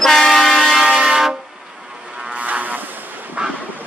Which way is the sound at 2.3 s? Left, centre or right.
Right.